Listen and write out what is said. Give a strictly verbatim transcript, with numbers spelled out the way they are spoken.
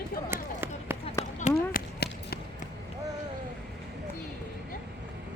응?